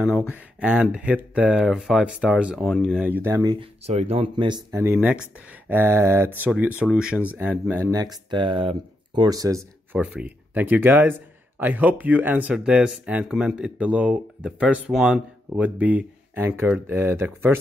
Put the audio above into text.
And hit the 5 stars on Udemy so you don't miss any next solutions and next courses for free. Thank you guys. I hope you answered this and comment it below. The first one would be anchored. The first